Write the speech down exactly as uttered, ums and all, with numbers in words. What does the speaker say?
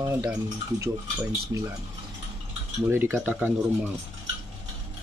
Dan tujuh perpuluhan sembilan. Boleh dikatakan normal.